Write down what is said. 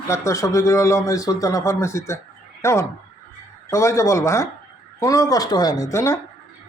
Doctor Shafiqul Alam এই সুলতানা ফার্মেসিতে। কেমন? সবাইকে বলবা, হ্যাঁ, কোনো কষ্ট হয়নি, তাই না?